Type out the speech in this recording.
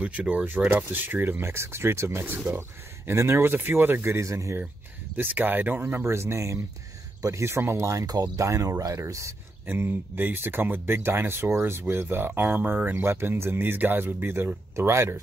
Luchadors right off the streets of Mexico. And then there was a few other goodies in here. This guy, I don't remember his name, but he's from a line called Dino Riders. And they used to come with big dinosaurs with armor and weapons, and these guys would be the riders.